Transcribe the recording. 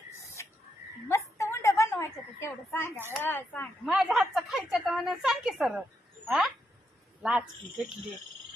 मस्त उंड बनवायचं तर तेवढं सांगा, हा, सांगा. माझ्या हातचं खायचं तर म्हणून सांग की सरळ. हा, लाचकी कुठली.